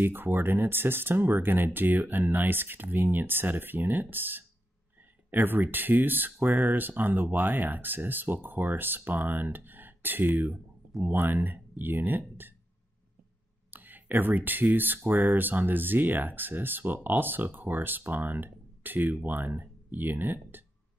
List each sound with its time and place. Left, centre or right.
0.0 s speech: right
13.7 s speech: right